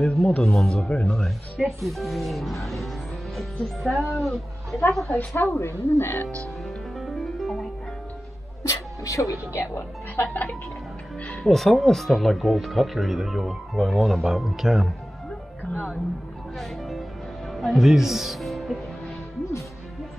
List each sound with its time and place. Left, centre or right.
0.0 s speech: centre
1.6 s speech: centre
5.3 s speech: left
7.0 s music: centre
8.6 s speech: left
9.5 s speech: left
11.2 s speech: centre
16.5 s a man's voice: centre